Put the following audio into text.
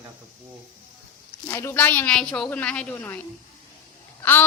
กับตะปู ไหนรูปร่างยังไงโชว์ขึ้นมาให้ดูหน่อย เอา